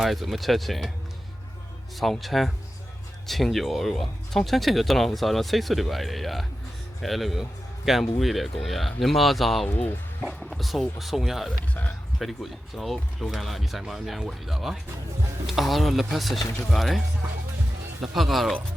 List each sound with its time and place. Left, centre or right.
0.0 s speech: centre
2.0 s speech: centre
9.6 s speech: left
10.2 s speech: centre
11.7 s speech: left
12.2 s speech: centre
18.0 s speech: centre